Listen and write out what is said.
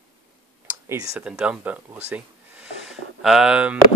Easier said than done, but we'll see.